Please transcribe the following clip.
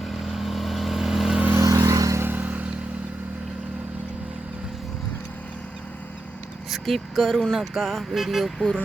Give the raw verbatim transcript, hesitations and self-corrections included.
Skip करू नका, video पूर्ण.